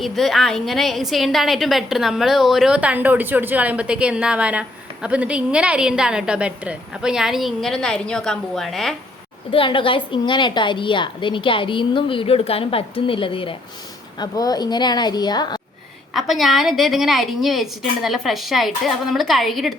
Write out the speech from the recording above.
ഇത് ഇങ്ങനെ ചെയ്യേണ്ടതാണ് ഏറ്റവും ബെറ്റർ. നമ്മൾ ഓരോ തണ്ട് ഒടിച്ചൊടിച്ച് കളയുമ്പോഴത്തേക്ക് എന്നാവാനാ. അപ്പോൾ എന്നിട്ട് ഇങ്ങനെ അരിയേണ്ടതാണ് കേട്ടോ ബെറ്റർ. അപ്പോൾ ഞാനിനി ഇങ്ങനെ ഒന്ന് അരിഞ്ഞു നോക്കാൻ പോവാണേ. ഇത് കണ്ടോ ഗൈസ്, ഇങ്ങനെ കേട്ടോ അരിയുക. അതെനിക്ക് അരിയുന്നും വീഡിയോ എടുക്കാനും പറ്റുന്നില്ല തീരെ. അപ്പോൾ ഇങ്ങനെയാണ് അരിയുക. അപ്പോൾ ഞാനിത് ഇതിങ്ങനെ അരിഞ്ഞ് വെച്ചിട്ടുണ്ട് നല്ല ഫ്രഷായിട്ട്. അപ്പോൾ നമ്മൾ കഴുകിയിട്ട്.